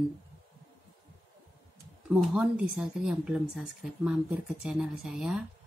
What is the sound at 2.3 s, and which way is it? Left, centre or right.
Speech, centre.